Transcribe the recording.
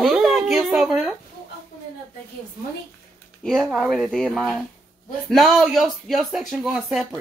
You got gifts over here. Who opening up that gives money? Yeah, I already did mine. No, your section going separate.